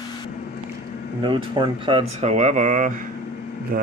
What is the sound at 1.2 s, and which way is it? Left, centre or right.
Speech, centre.